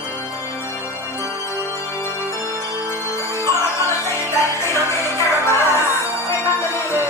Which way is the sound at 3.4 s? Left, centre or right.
Left.